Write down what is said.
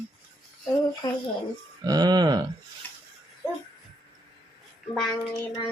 ไม่ค่อยเห็น บังเลยบัง